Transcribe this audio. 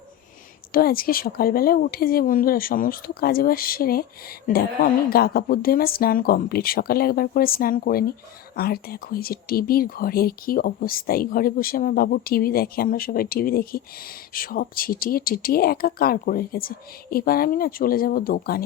তো আজকে সকালবেলায় উঠে যে বন্ধুরা সমস্ত কাজ বাজ সেরে দেখো আমি গা কাপড় ধুয়ে আমার স্নান কমপ্লিট। সকালে একবার করে স্নান করে নিই। আর দেখো এই যে টিভির ঘরের কি অবস্থা, এই ঘরে বসে আমার বাবু টিভি দেখে, আমরা সবাই টিভি দেখি, সব ছিটিয়ে টিটিয়ে একাকার করে রেখেছে। এবার আমি না চলে যাব দোকানে।